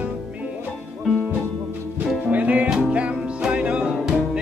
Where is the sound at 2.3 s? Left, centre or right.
Right.